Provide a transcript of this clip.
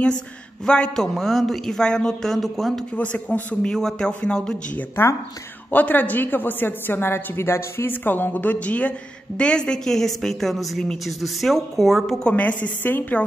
Vai tomando e vai anotando quanto que você consumiu até o final do dia, tá? Outra dica, você adicionar atividade física ao longo do dia, desde que respeitando os limites do seu corpo, comece sempre ao